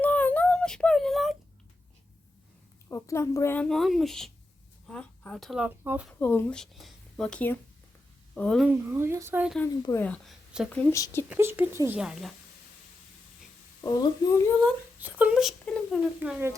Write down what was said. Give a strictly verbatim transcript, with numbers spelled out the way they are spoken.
Ne olmuş böyle lan? Oğlum buraya ne olmuş? Ha, her taraf mahvolmuş. Bakayım. Oğlum ne oluyor sahiden buraya? Sökülmüş gitmiş bütün yerler. Oğlum ne oluyor lan? Sökülmüş benim bebekler.